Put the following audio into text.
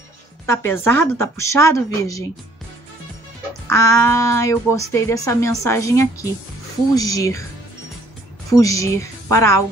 Tá pesado? Tá puxado, Virgem? Ah, eu gostei dessa mensagem aqui. Fugir. Fugir para algo.